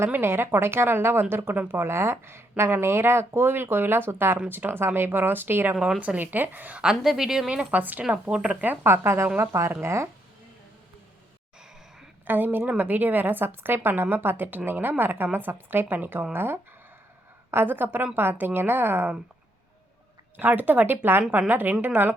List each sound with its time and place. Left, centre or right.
0.1 s a woman's voice: right
6.8 s a woman's voice: centre; by 8.0 s right
8.1 s a woman's voice: centre
8.6 s a woman's voice: right
12.2 s a woman's voice: right
20.3 s a woman's voice: right